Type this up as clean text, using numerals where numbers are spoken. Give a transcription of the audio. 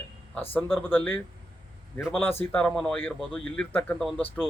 ಆ ಸಂದರ್ಭದಲ್ಲಿ ನಿರ್ಮಲಾ ಸೀತಾರಾಮನ್ ಆಗಿರ್ಬೋದು, ಇಲ್ಲಿರ್ತಕ್ಕಂಥ ಒಂದಷ್ಟು.